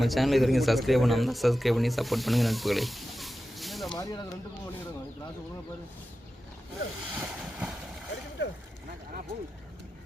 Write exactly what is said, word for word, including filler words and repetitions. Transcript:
நம்ம சேனல் இது வரைக்கும் சப்ஸ்கிரைப் பண்ணாமல் சப்ஸ்கிரைப் பண்ணி சப்போர்ட் பண்ணுங்கள் நட்புகளை. இல்லை, மாதிரி எனக்கு ரெண்டு பக்கம் பண்ணி கிடக்கும். கிளாஸ் ஒழுங்கா பாரு.